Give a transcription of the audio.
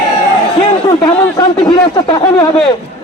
কিন্তু কেমন শান্তি ফিরে আসছে তখনই হবে।